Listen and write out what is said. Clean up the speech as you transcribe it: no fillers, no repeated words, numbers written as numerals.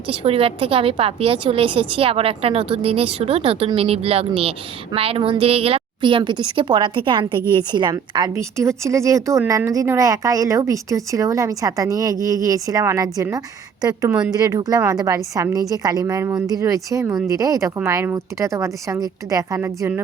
পরিবার থেকে আমি পাপিয়া চলে এসেছি আবার একটা নতুন দিনের শুরু, নতুন মিনি ব্লগ নিয়ে। মায়ের মন্দিরে গেলাম, প্রিয়াম প্রীতিশকে পড়া থেকে আনতে গিয়েছিলাম। আর বৃষ্টি হচ্ছিল যেহেতু, অন্যান্য দিন ওরা একা এলেও বৃষ্টি হচ্ছিলো বলে আমি ছাতা নিয়ে এগিয়ে গিয়েছিলাম আনার জন্য। তো একটু মন্দিরে ঢুকলাম, আমাদের বাড়ির সামনেই যে কালী মায়ের মন্দির রয়েছে, ওই মন্দিরে এই দেখো মায়ের মূর্তিটা তোমাদের সঙ্গে একটু দেখানোর জন্য।